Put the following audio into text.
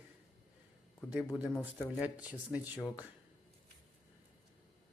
Куди будемо вставляти чесничок.